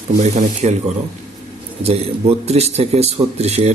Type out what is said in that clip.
তোমরা এখানে খেয়াল করো যে 32 থেকে 36 এর।